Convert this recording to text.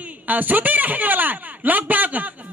सुतिराखेको बेला लगभग।